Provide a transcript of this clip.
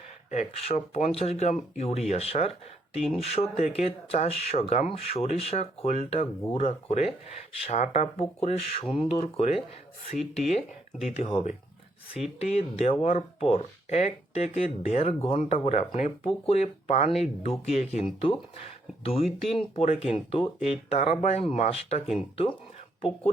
150 গ্রাম urea সার, 300 থেকে 400 গ্রাম সরিষা খোলটা গুঁড়া করে সাটা পুকুরে সুন্দর করে ছিটিয়ে দিতে হবে। ছিটিয়ে দেওয়ার পর 1 থেকে 1.5 ঘন্টা পরে আপনি পুকুরে পানি ঢুকিয়ে কিন্তু 2 দিন পরে কিন্তু এই তারাবাইম মাছটা কিন্তু পুকুর।